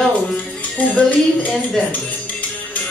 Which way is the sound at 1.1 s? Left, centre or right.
Left.